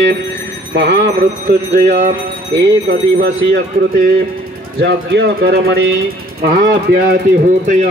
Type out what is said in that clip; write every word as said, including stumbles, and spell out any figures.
महामृत्युंजय एक दिवसीय कृते यज्ञ कर्मणि महाव्याधिभूतय।